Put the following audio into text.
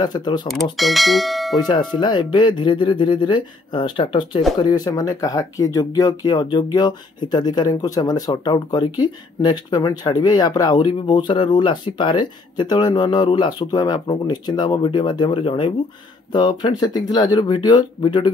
ସେତେବେଳେ ସମସ୍ତଙ୍କୁ ପଇସା ଆସିଲା। ଏବେ ଧୀରେ ଧୀରେ ଧୀରେ ଧୀରେ ଷ୍ଟାଟସ୍ ଚେକ୍ କରିବେ ସେମାନେ, କାହା କିଏ ଯୋଗ୍ୟ, କିଏ ଅଯୋଗ୍ୟ, ହିତାଧିକାରୀଙ୍କୁ ସେମାନେ ସର୍ଟ ଆଉଟ୍ କରିକି ନେକ୍ସଟ ପେମେଣ୍ଟ ଛାଡ଼ିବେ। ୟା ପରେ ଆହୁରି ବି ବହୁତ ସାରା ରୁଲ୍ ଆସିପାରେ। ଯେତେବେଳେ ନୂଆ ନୂଆ ରୁଲ୍ ଆସୁଥିବ, ଆମେ ଆପଣଙ୍କୁ ନିଶ୍ଚିନ୍ତ ଆମ ଭିଡ଼ିଓ ମାଧ୍ୟମରେ ଜଣାଇବୁ। ତ ଫ୍ରେଣ୍ଡ, ସେତିକି ଥିଲା ଆଜିର ଭିଡ଼ିଓ। ଭିଡ଼ିଓଟି।